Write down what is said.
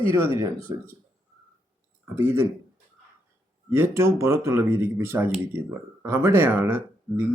20-നെ അനുസരിച്ച്. അപ്പോൾ ഇതിൽ ഏറ്റവും പുറത്തുള്ള വീതിക്ക് പിശാച് വീതി എന്ന് പറയും. അവിടെയാണ്.